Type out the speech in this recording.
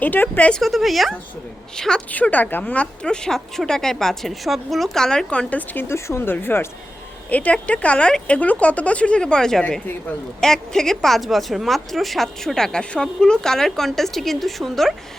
এটার প্রাইস কত ভাইয়া? 700 টাকা। 700 টাকা, মাত্র 700 টাকায় পাচ্ছেন। সবগুলো কালার কন্ট্রাস্ট কিন্তু সুন্দর ভিউয়ার্স। এটা একটা কালার। এগুলো কত বছর থেকে পরা যাবে? 1 থেকে 5 বছর। 1 থেকে 5 বছর, মাত্র 700 টাকা। সবগুলো কালার কন্ট্রাস্টই কিন্তু সুন্দর।